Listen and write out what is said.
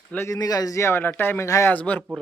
लगेच निघायचं जेवायला, टायमिंग आहे आज भरपूर.